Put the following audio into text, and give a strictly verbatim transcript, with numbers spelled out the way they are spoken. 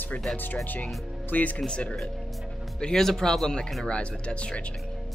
For debt stretching, please consider it. But here's a problem that can arise with debt stretching.